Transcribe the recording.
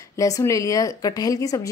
लहसुन ले लिया। कटहल की सब्जी।